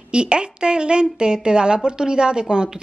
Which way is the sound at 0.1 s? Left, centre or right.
Right.